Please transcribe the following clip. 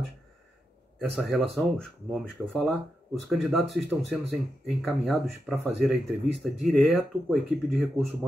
Essa relação, os nomes que eu falar, os candidatos estão sendo encaminhados para fazer a entrevista direto com a equipe de recursos humanos.